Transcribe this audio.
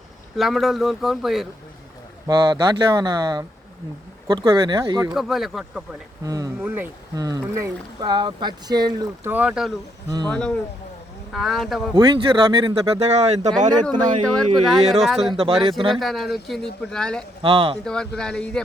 లంబడోళ్ళు తోలుకొని పోయారు. దాంట్లో ఏమైనా కొట్టుకోపోయినాయా? కొట్టుకోపోలే, కొట్టుకోపోలే. ఉన్నాయి, ఉన్నాయి. పత్తి చేన్లు, తోటలు, పొలం అంత. ఊహించిర్రా మీరు ఇంత పెద్దగా, ఇంత భారీ ఎత్తున ఈ ఏరు వస్తుంది, ఇంత భారీ ఎత్తున? చిన్నతనాన్ని వచ్చింది, ఇప్పుడు రాలే, ఇంతవరకు రాలే. ఇదే.